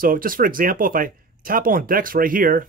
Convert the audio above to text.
So just for example, if I tap on DeX right here,